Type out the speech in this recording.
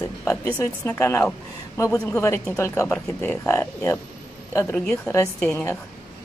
Подписывайтесь на канал. Мы будем говорить не только об орхидеях, а и о других растениях.